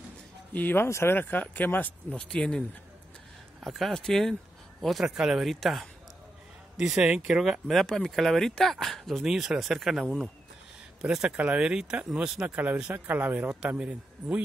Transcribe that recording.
Y vamos a ver acá qué más nos tienen. Acá nos tienen otra calaverita. Dice en Quiroga, ¿me da para mi calaverita? Los niños se le acercan a uno. Pero esta calaverita no es una calaverita, es una calaverota, miren. Muy